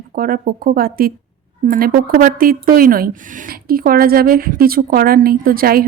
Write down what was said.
করার পক্ষপাতিত্বই নই। কি করা যাবে, কিছু করার নেই। তো যাই।